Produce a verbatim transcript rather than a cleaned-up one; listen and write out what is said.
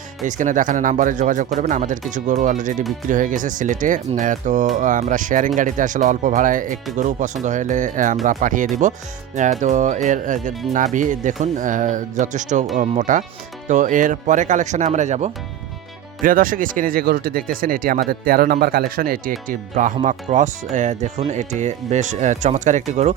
স্ক্রিনে দেখানো নাম্বারে যোগাযোগ করবেন। আমাদের কিছু গরু অলরেডি বিক্রি হয়ে গেছে সিলেটে। তো আমরা শেয়ারিং গাড়িতে আসলে অল্প ভাড়ায় একটি গরু পছন্দ হলে আমরা পাঠিয়ে দিব। তো এর নাভি দেখুন, যথেষ্ট মোটা। তো এর পরে কালেকশনে আমরা যাব। প্রিয় দর্শক, স্ক্রিনে যে গরুটি দেখতেছেন এটি আমাদের তেরো নম্বর কালেকশন। এটি একটি ব্রাহ্মা ক্রস। দেখুন, এটি বেশ চমৎকার একটি গরু।